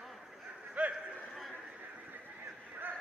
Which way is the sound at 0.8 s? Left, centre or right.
Right.